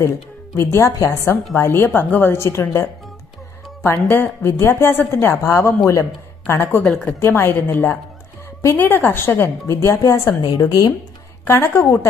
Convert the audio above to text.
വിദ്യാഭ്യാസം വലിയ പങ്ക് വഹിച്ചിട്ടുണ്ട്. പണ്ട് വിദ്യാഭ്യാസത്തിന്റെ അഭാവം മൂലം കണക്കുകൾ കൃത്യമായിരുന്നില്ല. പിന്നീട് കർഷകൻ വിദ്യാഭ്യാസം നേടുകയും കണക്ക് കൂട്ട.